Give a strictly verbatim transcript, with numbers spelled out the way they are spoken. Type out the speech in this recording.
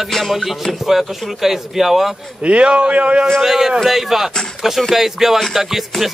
Nawijam o niczym, twoja koszulka jest biała. Yo, yo, yo, yo, Kleję yo. Flavor. Koszulka jest biała i tak jest przez.